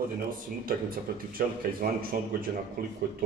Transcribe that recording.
Godine, osim utakmica protiv Čelika i zvanično odgođena, koliko je to